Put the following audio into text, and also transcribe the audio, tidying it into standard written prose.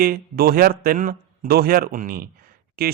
2003 2019।